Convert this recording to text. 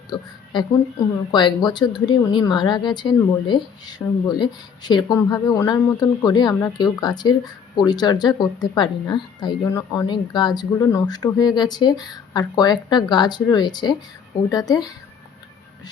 তো এখন কয়েক বছর ধরে উনি মারা গেছেন বলে বলে সেরকমভাবে ওনার মতন করে আমরা কেউ গাছের পরিচর্যা করতে পারি না। তাই জন্য অনেক গাছগুলো নষ্ট হয়ে গেছে। আর কয়েকটা গাছ রয়েছে ওটাতে।